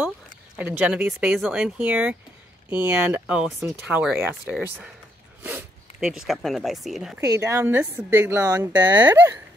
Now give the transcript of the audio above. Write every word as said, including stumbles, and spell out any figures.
I did Genovese basil in here and oh, some tower asters. They just got planted by seed. Okay, down this big long bed.